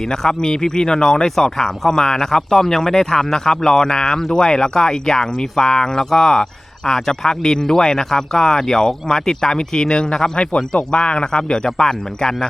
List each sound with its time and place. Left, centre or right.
0.0 s speech: centre
10.3 s speech: left